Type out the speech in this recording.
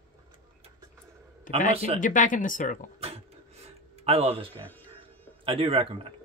Get back in the circle. I love this game. I do recommend.